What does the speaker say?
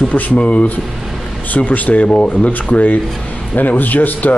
Super smooth, super stable. It looks great. And it was just